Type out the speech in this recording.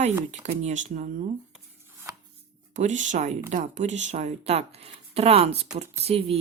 Звісно, ну. Порішають, да, порішають. Так, транспорт цивільний.